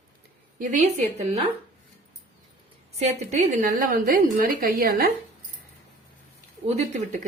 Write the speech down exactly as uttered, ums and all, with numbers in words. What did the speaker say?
இதையும் சேர்த்துடலாம். சேர்த்துட்டு இது நல்லா வந்து இந்த மாதிரி கையால உதிர்த்து விட்டுக்கு.